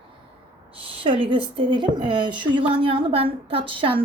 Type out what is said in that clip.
Şöyle gösterelim. Şu yılan yağını ben tat şişemde.